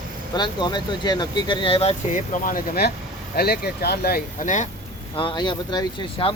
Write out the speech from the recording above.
પરંતુ અમે તો જે નક્કી કરીને આવ્યા છે એ પ્રમાણે જ અમે એટલે કે ચાર લઈ અને અહીંયા પધરાવી છે. શા.